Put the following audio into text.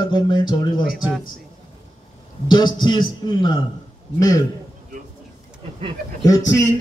Government of Rivers State. Justice Nna, male. 18.